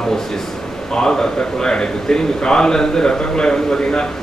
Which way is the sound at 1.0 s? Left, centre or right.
Left.